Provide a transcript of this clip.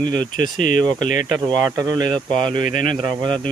ఇది వచ్చేసి 1 litre water లేదా పాలు ఏదైనా ద్రవ పదార్థం.